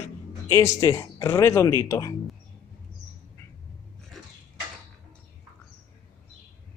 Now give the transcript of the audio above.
Este redondito.